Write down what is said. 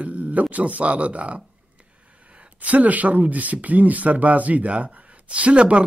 لەو چەند ساڵەدا چ لە شەڕ و دیسیپلینی سەربازیدا، چ لە.